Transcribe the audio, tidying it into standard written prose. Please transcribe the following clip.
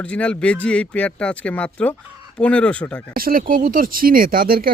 Original বেজি এই পেয়ারটা আজকে মাত্র 1500 টাকা। আসলে কবুতর চিনে তাদেরকে।